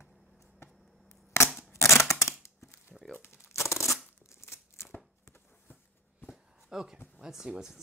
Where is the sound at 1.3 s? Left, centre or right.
Left.